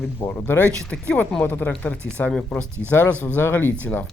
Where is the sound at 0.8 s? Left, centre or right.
Centre.